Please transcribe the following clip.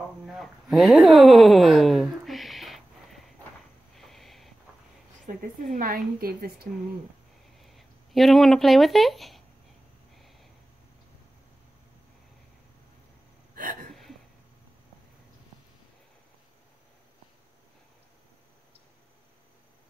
Oh, no. Ooh. She's like, this is mine. You gave this to me. You don't want to play with it?